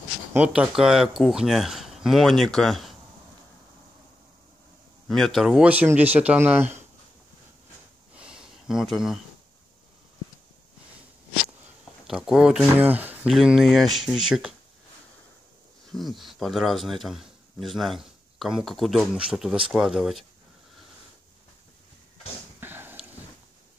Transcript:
Вот такая кухня Моника. 1,80 м она. Вот она. Такой вот у нее длинный ящичек. Под разные там, не знаю, кому как удобно, что туда складывать.